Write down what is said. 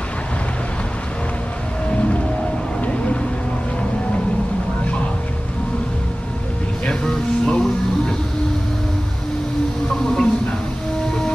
The ever-flowing river. Come with us now.